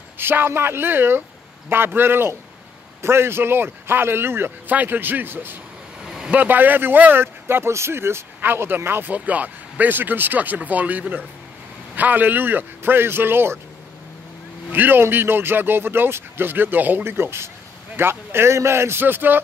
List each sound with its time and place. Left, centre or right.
0.2 s speech: right
6.0 s vehicle: centre
6.3 s speech: right
14.7 s speech: right